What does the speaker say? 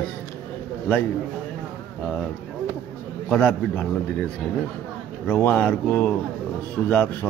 लाई कदापि ढल्न दिने छैन र उहाँहरूको सुझाव।